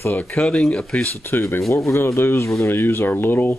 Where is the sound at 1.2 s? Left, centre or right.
Left.